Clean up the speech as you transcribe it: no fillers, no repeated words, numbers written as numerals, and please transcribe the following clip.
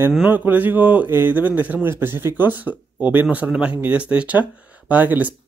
No, como les digo, deben de ser muy específicos o bien usar una imagen que ya esté hecha para que les